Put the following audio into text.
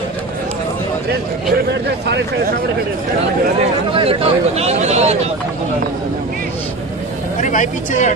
अरे भाई पीछे।